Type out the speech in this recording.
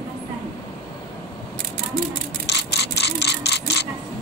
ださい。まもなく列車が通過します。